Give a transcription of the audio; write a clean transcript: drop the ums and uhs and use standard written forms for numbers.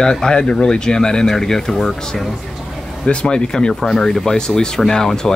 I had to really jam that in there to get it to work, so this might become your primary device, at least for now, until